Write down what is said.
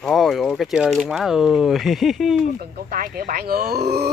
Thôi ôi cái chơi luôn má ơi. Cần câu tay kìa bạn ơi.